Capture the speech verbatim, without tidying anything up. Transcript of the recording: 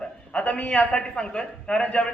आता मी यासाठी सांगतोय कारण ज्यावेळेस.